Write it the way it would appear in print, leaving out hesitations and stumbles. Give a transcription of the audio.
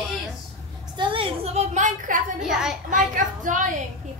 Still is. It's about Minecraft and Yeah, I Minecraft know. dying, people.